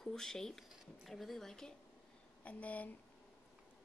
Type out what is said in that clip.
Cool shape. I really like it. And then